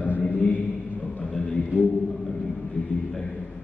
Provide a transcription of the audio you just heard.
Saat ini Bapak dan Ibu akan mengikuti.